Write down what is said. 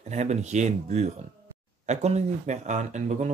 En hebben geen buren. Hij kon het niet meer aan en begon.